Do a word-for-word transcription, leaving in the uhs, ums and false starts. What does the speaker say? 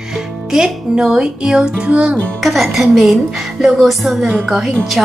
Kết nối yêu thương. Các bạn thân mến, logo Solar có hình tròn.